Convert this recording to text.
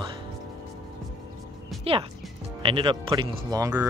Yeah, I ended up putting longer